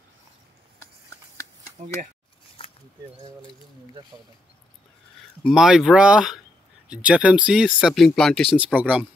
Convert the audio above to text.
Maibra ZFMC Sapling Plantations Program.